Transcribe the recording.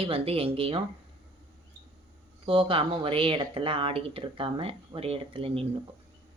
வந்து எங்கேயும் போகாமல் ஒரே இடத்துல ஆடிக்கிட்டு இருக்காமல் ஒரே இடத்துல நின்றுக்கும்.